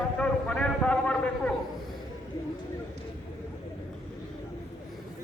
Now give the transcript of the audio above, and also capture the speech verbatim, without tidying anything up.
ಅಂತವ್ರು ಕೊನೆಯಲ್ಲಿ ಸಾಲು ಮಾಡಬೇಕು.